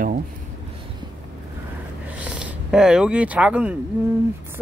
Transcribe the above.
예, 여기 작은